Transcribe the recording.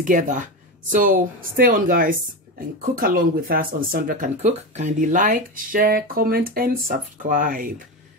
Together. So stay on, guys, and cook along with us on Sandra Can Cook. Kindly like, share, comment, and subscribe.